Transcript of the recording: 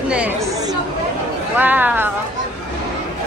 Goodness. Wow.